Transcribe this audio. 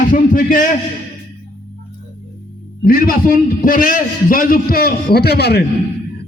আসন থেকে নির্বাচন করে জয়যুক্ত হতে পারেন।